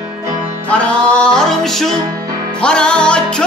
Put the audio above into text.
Qarorim shu qora.